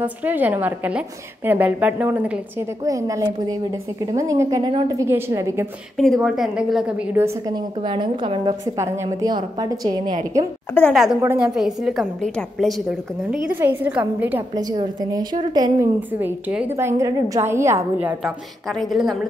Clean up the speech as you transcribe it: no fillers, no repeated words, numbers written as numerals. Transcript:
Subscribe ചെയ്യാനും മറക്കല്ലേ. പിന്നെ ബെൽ ബട്ടൺ കൊണ്ടൊന്ന് ക്ലിക്ക് ചെയ്തേക്കൂ, എന്നാലേ പുതിയ വീഡിയോസൊക്കെ ഇടുമ്പോൾ നിങ്ങൾക്ക് എന്റെ നോട്ടിഫിക്കേഷൻ ലഭിക്കും. പിന്നെ ഇതുപോലത്തെ എന്തെങ്കിലുമൊക്കെ വീഡിയോസൊക്കെ നിങ്ങൾക്ക് വേണമെങ്കിൽ കമൻറ്റ് ബോക്സിൽ പറഞ്ഞാൽ മതി, ഉറപ്പായിട്ട് ചെയ്യുന്നതായിരിക്കും. അപ്പോൾ ദാണ്ട് അതും കൂടെ ഞാൻ ഫേസിൽ കംപ്ലീറ്റ് അപ്ലൈ ചെയ്ത് കൊടുക്കുന്നുണ്ട്. ഇത് ഫേസിൽ കംപ്ലീറ്റ് അപ്ലൈ ചെയ്ത് കൊടുത്തതിന് ശേഷം ഒരു 10 മിനിറ്റ്സ് വെയിറ്റ് ചെയ്യുക. ഇത് ഭയങ്കരമായിട്ട് ഡ്രൈ ആവില്ല കേട്ടോ, കാരണം ഇതിൽ നമ്മൾ